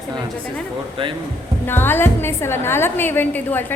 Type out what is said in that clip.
Four time. ನಾಲ್ಕನೇ ಸಲ, ನಾಲ್ಕನೇ ಇವೆಂಟ್ ಇದು. ಅಲ್ಟ್ರಾ.